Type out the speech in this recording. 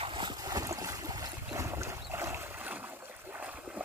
(no speech)